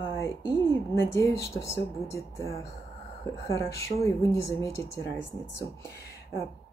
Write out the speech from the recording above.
И надеюсь, что все будет хорошо, и вы не заметите разницу.